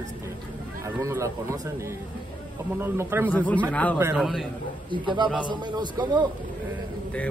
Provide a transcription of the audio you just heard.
Algunos la conocen y como no traemos instrumento, pero... ¿Y que va más o menos como? Te